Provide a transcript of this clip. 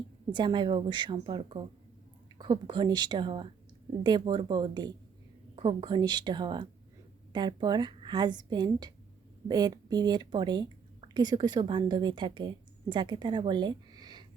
জামাইবাবুর সম্পর্ক খুব ঘনিষ্ঠ হওয়া, দেবর বৌদি খুব ঘনিষ্ঠ হওয়া, তারপর হাজব্যান্ড এর বিয়ের পরে কিছু কিছু বান্ধবী থাকে যাকে তারা বলে।